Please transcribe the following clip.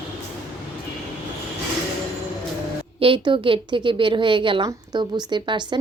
এই তো গেট থেকে বের হয়ে গেলাম। তো বুঝতে পারছেন।